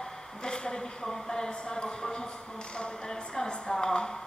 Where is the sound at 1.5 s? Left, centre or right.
Left.